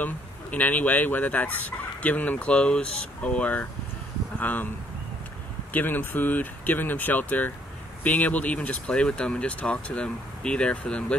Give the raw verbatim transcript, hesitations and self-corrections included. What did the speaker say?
Them in any way, whether that's giving them clothes or um, giving them food, giving them shelter, being able to even just play with them and just talk to them, be there for them,